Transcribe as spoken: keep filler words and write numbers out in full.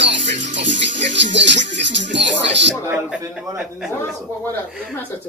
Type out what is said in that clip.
Dolphin, a feat that you won't witness too often. Dolphin, what that is? What, what, what, what, what I said to